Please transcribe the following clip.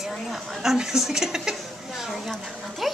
On that one. I'm just kidding. I hear you on that one. There.